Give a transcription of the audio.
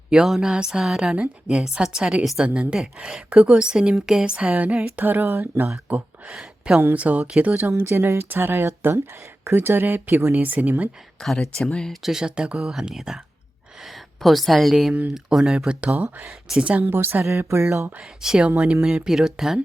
연화사라는 사찰이 있었는데 그곳 스님께 사연을 털어놓았고 평소 기도정진을 잘하였던 그 절의 비구니 스님은 가르침을 주셨다고 합니다. 보살님, 오늘부터 지장보살을 불러 시어머님을 비롯한